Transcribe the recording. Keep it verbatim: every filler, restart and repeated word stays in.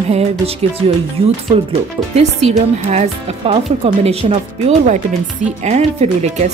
है which gives you a youthful glow. This serum has a powerful combination of pure vitamin C and ferulic acid.